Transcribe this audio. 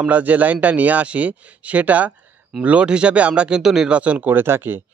আমরা যে লাইনটা নিয়ে আসি সেটা লোড হিসাবে আমরা কিন্তু নির্বাচন করে থাকি।